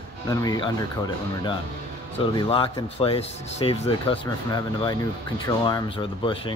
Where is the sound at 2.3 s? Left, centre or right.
Centre.